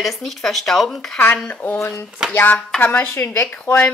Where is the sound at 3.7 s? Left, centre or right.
Left.